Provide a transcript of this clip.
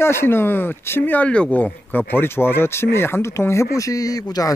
취미하려고 그 벌이 좋아서 취미 한두 통 해보시고자.